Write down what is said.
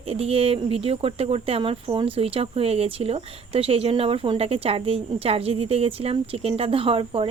এদিকে ভিডিও করতে করতে আমার phone switch off হয়ে গেছিলো, তো সেই জন্য আবার ফোনটাকে চার্জে দিতে গেছিলাম চিকেনটা দেওয়ার পরে।